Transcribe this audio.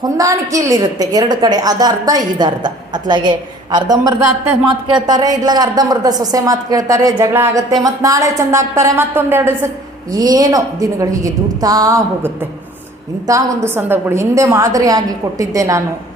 ಹೊಂದಾಣಿಕೆಯಲ್ಲಿರುತ್ತೆ ಎರಡು ಕಡೆ, ಅದು ಅರ್ಧ ಇದು ಅರ್ಧ. ಅತ್ಲಾಗೆ ಅರ್ಧಂಬರ್ಧ ಅತ್ತೆ ಮಾತು ಕೇಳ್ತಾರೆ, ಇದ್ಲಾಗ ಅರ್ಧಂಬರ್ಧ ಸೊಸೆ ಮಾತು ಕೇಳ್ತಾರೆ, ಜಗಳ ಆಗುತ್ತೆ, ಮತ್ತು ನಾಳೆ ಚೆಂದ ಆಗ್ತಾರೆ, ಮತ್ತೊಂದೆರಡು ದಿವಸ ಏನೋ ದಿನಗಳು ಹೀಗೆ ದೂಡ್ತಾ ಹೋಗುತ್ತೆ. ಇಂಥ ಒಂದು ಸಂದರ್ಭಗಳು ಹಿಂದೆ ಮಾದರಿಯಾಗಿ ಕೊಟ್ಟಿದ್ದೆ ನಾನು.